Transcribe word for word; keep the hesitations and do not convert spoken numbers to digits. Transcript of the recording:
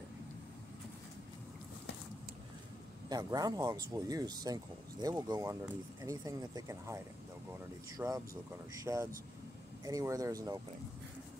Now, groundhogs will use sinkholes. They will go underneath anything that they can hide in. They'll go underneath shrubs, they'll go under sheds, anywhere there's an opening.